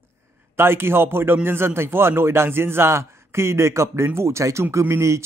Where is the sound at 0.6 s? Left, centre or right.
Right.